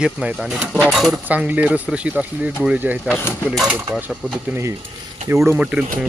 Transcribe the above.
घेत नाहीत आणि प्रॉपर चांगले रसरशीत असलेले डोळे जे आहेत ते आपण कलेक्ट करतो. अशा पद्धतीने ही एवढं मटेरियल तुम्ही.